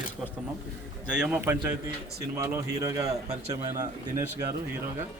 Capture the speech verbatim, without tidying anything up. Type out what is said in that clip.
తీసుకొస్తున్నాం. జయమ్మ పంచాయతీ సినిమాలో హీరోగా పరిచయమైన దినేష్ గారు హీరోగా.